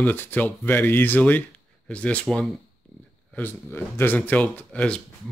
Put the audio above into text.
To tilt very easily, as this one doesn't tilt as